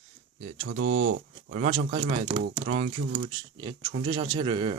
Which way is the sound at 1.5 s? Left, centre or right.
Right.